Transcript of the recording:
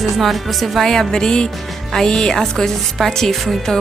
Na hora que você vai abrir, aí as coisas espatifam. Então eu